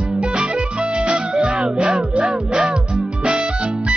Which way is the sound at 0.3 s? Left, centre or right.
Right.